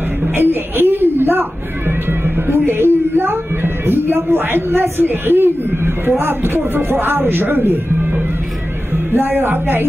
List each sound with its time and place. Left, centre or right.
0.4 s speech: right